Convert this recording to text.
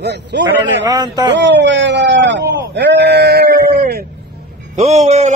Pero levanta. ¡Súbela! ¡Eh! ¡Súbela!